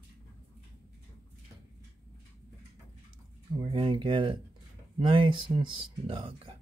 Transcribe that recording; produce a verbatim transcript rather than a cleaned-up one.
We're gonna get it nice and snug.